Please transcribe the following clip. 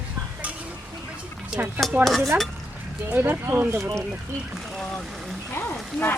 শাকটা পরে দিলাম, এবার ফোড়ন দেবো।